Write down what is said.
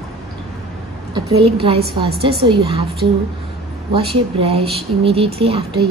Acrylic dries faster, so you have to wash your brush immediately after.